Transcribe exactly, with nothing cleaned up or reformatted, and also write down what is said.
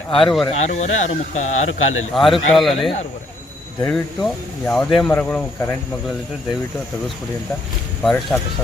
ಆರೂವರೆ. ಆರೂವರೆ, ಆರು ಮುಕ್ಕ, ಆರು ಕಾಲಲ್ಲಿ. ಆರು ಕಾಲಲ್ಲಿ. ಆರೂವರೆ. ದಯವಿಟ್ಟು ಯಾವುದೇ ಮರಗಳು ಕರೆಂಟ್ ಮಗ್ಲಲ್ಲಿದ್ದರೆ ದಯವಿಟ್ಟು ತೆಗೆಸ್ಕೊಡಿ ಅಂತ ಫಾರೆಸ್ಟ್ ಆಫೀಸರ್.